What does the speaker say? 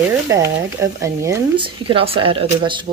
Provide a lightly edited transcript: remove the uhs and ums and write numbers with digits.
Bag of onions. You could also add other vegetables.